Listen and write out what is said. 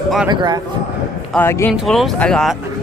Autograph game totals. I got.